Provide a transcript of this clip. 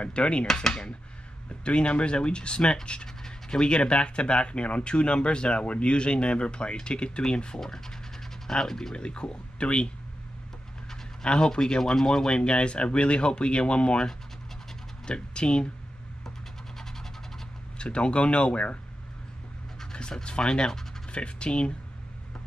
Dirtiness again. The three numbers that we just matched. Can we get a back-to-back, man, on two numbers that I would usually never play? Ticket 3 and 4. That would be really cool. 3. I hope we get one more win, guys. I really hope we get one more. 13. So don't go nowhere, because let's find out. 15.